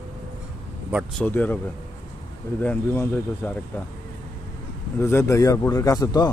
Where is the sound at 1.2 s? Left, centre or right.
Centre.